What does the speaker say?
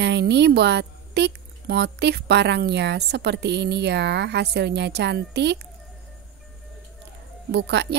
Nah, ini batik motif parang ya, seperti ini ya, hasilnya cantik. Bukanya.